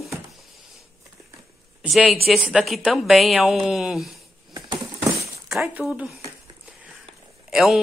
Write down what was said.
Gente, esse daqui também é um... Cai tudo. É um.